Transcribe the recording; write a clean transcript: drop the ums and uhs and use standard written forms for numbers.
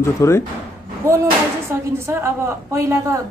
थोरै? बोल्नुलाई चाहिँ सकिन्छ सर। अब पहिला त।